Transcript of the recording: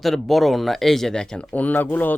বড় ওড়না, এই যে দেখেন ওড়নাগুলো।